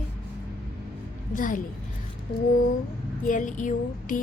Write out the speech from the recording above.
झाली. OLUT.